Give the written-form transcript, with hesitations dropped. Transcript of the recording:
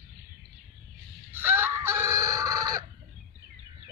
(no speech)